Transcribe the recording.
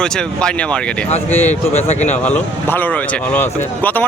রয়েছে পাইনিয়া মার্কেটে? আজকে একটু বেচা কিনা ভালো। ভালো রয়েছে। ভালো আছে। গত।